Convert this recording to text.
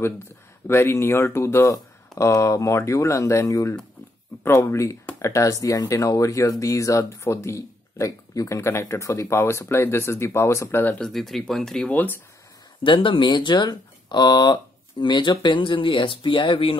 With very near to the module, and then you'll probably attach the antenna over here. These are for the, like, you can connect it for the power supply. This is the power supply, that is the 3.3 volts. Then the major pins in the SPI, we